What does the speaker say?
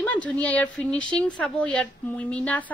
ইমান ধুনীয়া, ইয়াৰ ফিনিচিং চাব, ইয়াৰ মীনা।